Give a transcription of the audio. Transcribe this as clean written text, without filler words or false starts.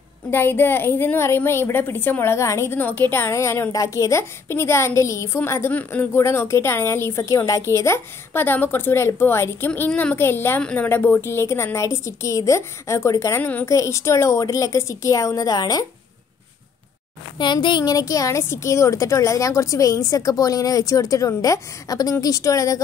ഇതെന്ന് പറയുമ്പോൾ ഇവിടെ പിടിച്ച മുളകാണ്. ഇത് നോക്കിയിട്ടാണ് ഞാൻ ഉണ്ടാക്കിയത്. പിന്നെ ഇത് അതിന്റെ ലീഫും അതും കൂടെ നോക്കിയിട്ടാണ് ഞാൻ ലീഫൊക്കെ ഉണ്ടാക്കിയത്. അപ്പോൾ അതാകുമ്പോൾ കുറച്ചുകൂടെ എളുപ്പമായിരിക്കും. ഇനി നമുക്ക് എല്ലാം നമ്മുടെ ബോട്ടിലേക്ക് നന്നായിട്ട് സ്റ്റിക്ക് ചെയ്ത് കൊടുക്കണം. നിങ്ങൾക്ക് ഇഷ്ടമുള്ള ഓർഡറിലൊക്കെ സ്റ്റിക്ക് ചെയ്യാവുന്നതാണ്. ഞാനിത് ഇങ്ങനെയൊക്കെയാണ് സ്റ്റിക്ക് ചെയ്ത് കൊടുത്തിട്ടുള്ളത്. ഞാൻ കുറച്ച് വെയിൻസ് ഒക്കെ പോലെ ഇങ്ങനെ വെച്ച് കൊടുത്തിട്ടുണ്ട്. അപ്പോൾ നിങ്ങൾക്ക് ഇഷ്ടമുള്ളതൊക്കെ.